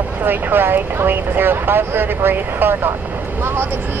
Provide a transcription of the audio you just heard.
28 right, wind 050 degrees, 4 knots. Uma roda de.